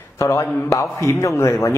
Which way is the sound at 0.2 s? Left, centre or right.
Left.